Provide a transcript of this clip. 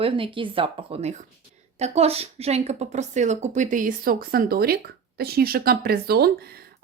Певний якийсь запах у них. Також Женька попросила купити їй сок Сандорік, точніше капризон.